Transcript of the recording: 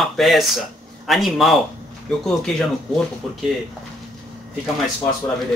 Peça animal. Eu coloquei já no corpo porque fica mais fácil para ver.